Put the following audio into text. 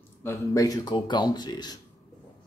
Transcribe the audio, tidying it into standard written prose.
Dat het een beetje krokant is.